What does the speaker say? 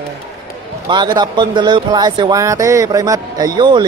បាទ គឺថាពឹងទៅលើផ្លែសេវាទេប្រិមិត្តអាយ៉ូ។